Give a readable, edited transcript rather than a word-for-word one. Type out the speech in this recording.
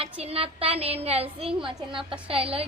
చిన్నత్త నేను కలిసి మా చిన్నత్త స్టైల్లో.